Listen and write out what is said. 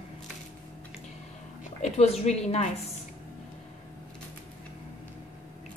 It was really nice.